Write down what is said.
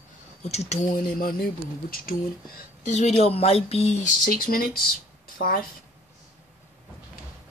What you doing in my neighborhood? What you doing? This video might be 6 minutes, 5.